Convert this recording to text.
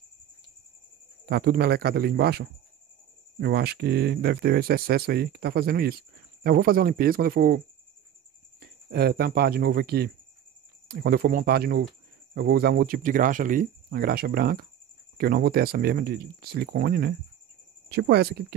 Tá tudo melecado ali embaixo. Eu acho que deve ter esse excesso aí que tá fazendo isso. Eu vou fazer uma limpeza quando eu for tampar de novo aqui. Quando eu for montar de novo, eu vou usar um outro tipo de graxa ali, uma graxa branca, porque eu não vou ter essa mesma de silicone, né? Tipo essa que